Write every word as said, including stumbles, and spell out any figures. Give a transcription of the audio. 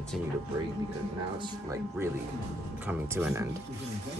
Continue to braid because now it's like really coming to an end.